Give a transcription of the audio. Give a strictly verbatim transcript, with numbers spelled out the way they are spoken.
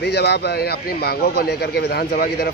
अभी जब आप अपनी मांगों को लेकर के विधानसभा की तरफ।